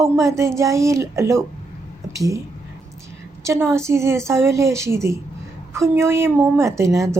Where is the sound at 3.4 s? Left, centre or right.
Centre.